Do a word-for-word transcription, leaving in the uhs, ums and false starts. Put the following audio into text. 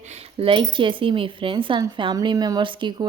Like చేసి మీ friends and family మెంబర్స్కి కూడా.